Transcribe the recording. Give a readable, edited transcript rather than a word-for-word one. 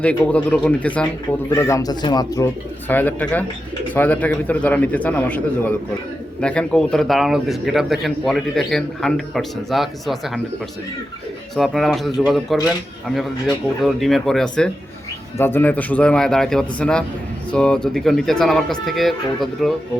এই কবুতর দুটো কেউ নিতে চান, কবুতর দুটো দাম চাচ্ছে মাত্র 6000 টাকা। 6000 টাকার ভিতরে যারা নিতে চান আমার সাথে যোগাযোগ করবেন। দেখেন কবুতরের দাঁড়ানোর গেট আপ দেখেন, কোয়ালিটি দেখেন, 100%, যা কিছু আছে 100%। সো আপনারা আমার সাথে যোগাযোগ করবেন। আমি আপনাদের কবুতর ডিমের পরে আছে, যার জন্য এত সোজা মায়ে দাঁড়াইতে পারতেছে না। সো যদি কেউ নিতে চান আমার কাছ থেকে কবুতর দুটো।